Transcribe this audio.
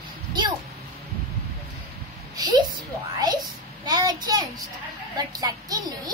Dew. His voice never changed, but luckily